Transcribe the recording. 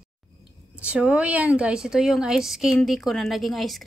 So, yan guys. Ito yung ice candy ko na naging ice cream.